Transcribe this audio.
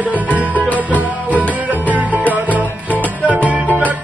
(no speech)